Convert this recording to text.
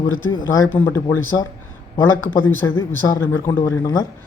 குறித்து ராயப்பன்பட்டி போலீசார் வழக்கு பதிவு செய்து விசாரணை மேற்கொண்டு வருகின்றனர்.